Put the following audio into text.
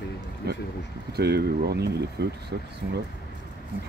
Les feux rouges. Du coup, t'as les warnings et les feux, tout ça qui sont là. Donc